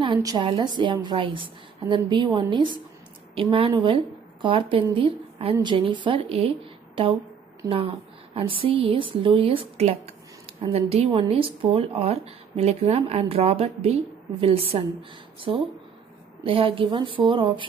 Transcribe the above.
And Charles M. Rice. And then B1 is Emmanuel Carpentier and Jennifer A. Doudna. And C is Louis Gluck. And then D1 is Paul R. Milgram and Robert B. Wilson. So they have given four options.